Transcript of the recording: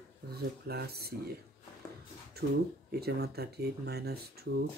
হচ্ছে plus C এ। Two, এটা আমার 38 মাইনাস টু।